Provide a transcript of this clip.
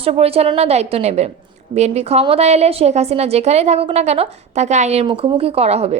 পরিচালনার দায়িত্ব নেবেন। বিএনপি ক্ষমতায় এলে শেখ হাসিনা যেখানেই থাকুক না কেন তাকে আইনের মুখোমুখি করা হবে।